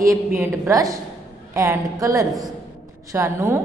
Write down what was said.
A paint brush and colours. Shanu.